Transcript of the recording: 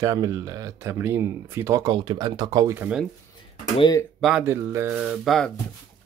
تعمل تمرين فيه طاقة وتبقى انت قوي كمان. وبعد.